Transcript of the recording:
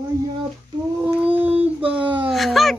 Olha a pomba!